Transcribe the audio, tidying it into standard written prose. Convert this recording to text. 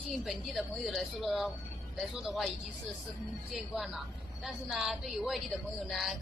信本地的朋友来说的话，已经是司空见惯了。但是呢，对于外地的朋友呢，